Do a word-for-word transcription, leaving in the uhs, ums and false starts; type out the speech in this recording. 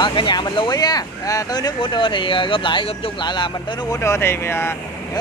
Cả nhà mình lưu ý á, à, tưới nước buổi trưa thì gom lại, gom chung lại là mình tưới nước buổi trưa thì à,